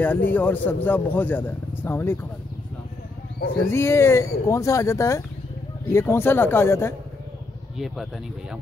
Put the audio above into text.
हरियाली और सब्ज़ा बहुत ज़्यादा है। अस्सलाम वालेकुम सर जी, ये कौन सा आ जाता है, ये कौन सा इलाका आ जाता है? ये पता नहीं भैया।